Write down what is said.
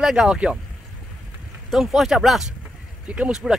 Legal aqui, ó. Então, um forte abraço. Ficamos por aqui.